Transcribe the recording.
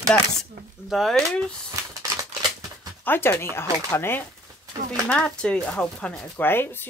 That's those. I don't eat a whole punnet. You'd be mad to eat a whole punnet of grapes.